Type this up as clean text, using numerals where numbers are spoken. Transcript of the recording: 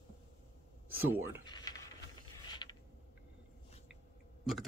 Sword. Look at